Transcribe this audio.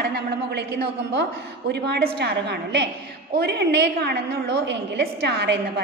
നമ്മൾ മുകളിലേക്ക് നോക്കുമ്പോൾ ഒരുപാട് സ്റ്റാർ കാണും അല്ലേ? ഒരു എണ്ണയെ കാണുന്നുള്ളൂ എങ്കിൽ സ്റ്റാർ എന്ന് പറയും.